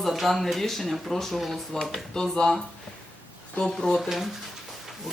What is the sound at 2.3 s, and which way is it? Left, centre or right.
Speech, centre.